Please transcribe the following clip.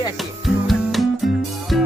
છીએ.